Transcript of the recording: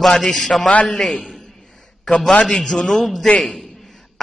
باد شمال دی که باد جنوب دی.